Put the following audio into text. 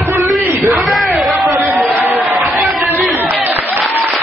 Pour lui. Amen. Acclame Jésus.